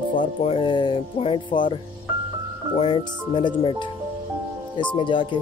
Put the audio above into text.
For points management, इसमें जाके।